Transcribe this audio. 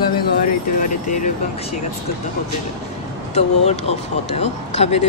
眺めが悪いと言われているバンクシーが作ったホテル The Walled Off Hotel。壁で。